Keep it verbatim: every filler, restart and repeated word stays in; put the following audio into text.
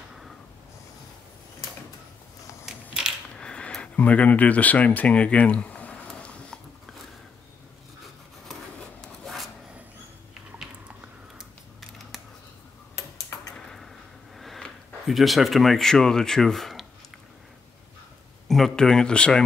And we're going to do the same thing again. You just have to make sure that you've not doing it the same